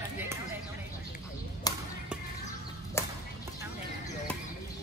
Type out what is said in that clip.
Áo đen.